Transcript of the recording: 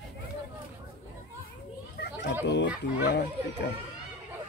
1, 2, 3.